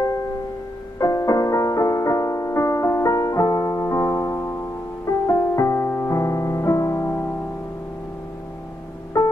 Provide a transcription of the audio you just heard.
(no speech)